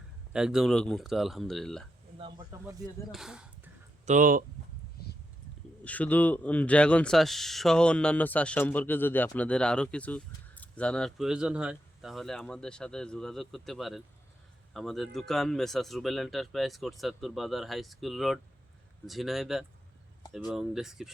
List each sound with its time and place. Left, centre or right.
0.3 s speech: centre
2.1 s speech: centre
3.1 s speech: centre
4.0 s speech: right
5.8 s speech: centre